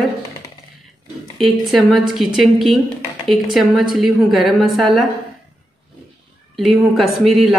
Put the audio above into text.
1 चम्मच kitchen king, 1 चम्मच ली हूँ गरम मसाला, ली हूँ कश्मीरी।